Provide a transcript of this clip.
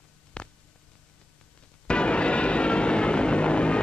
(no speech)